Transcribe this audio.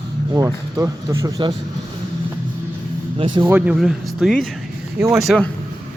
От, то, що зараз на сьогодні вже стоїть. І ось о.